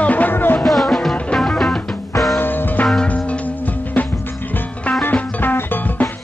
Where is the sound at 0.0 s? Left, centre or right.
Centre.